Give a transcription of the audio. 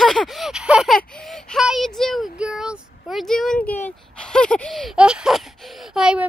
How you doing, girls? We're doing good. I